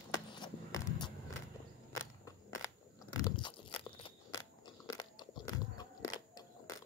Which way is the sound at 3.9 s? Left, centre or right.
Centre.